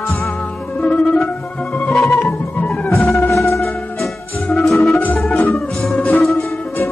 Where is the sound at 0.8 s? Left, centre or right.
Centre.